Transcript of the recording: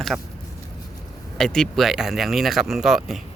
นะครับ ไอ้ที่เปื่อยอย่างนี้นะครับ มันก็นี่